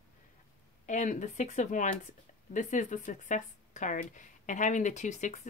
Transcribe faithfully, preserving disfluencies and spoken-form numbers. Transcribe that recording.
And the Six of Wands, this is the success card, and having the two sixes.